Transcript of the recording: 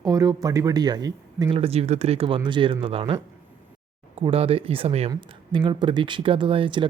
ഓരോ പടിപടിയായി നിങ്ങളുടെ ജീവിതത്തിലേക്ക് വന്നു ചേരുന്നതാണ്. കൂടാതെ ഈ സമയം നിങ്ങൾ പ്രതീക്ഷിക്കാത്തതായ ചില